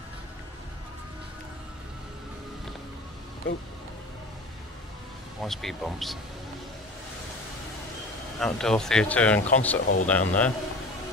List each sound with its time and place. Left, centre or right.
5.4 s speech: centre
8.4 s speech: centre